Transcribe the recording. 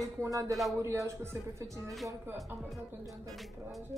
Cu una de la Uriage cu SPF 50, doar că am lăsat-o în geanta de plajă.